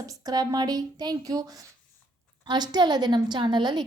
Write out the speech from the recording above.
Subscribe ಮಾಡಿ. Thank you. ಅಷ್ಟೇ ಅಲ್ಲದೆ ನಮ್ಮ ಚಾನಲಲ್ಲಿ.